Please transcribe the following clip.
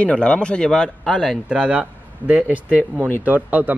Y nos la vamos a llevar a la entrada de este monitor.